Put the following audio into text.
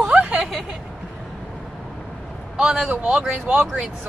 What? Oh, and there's a Walgreens. Walgreens is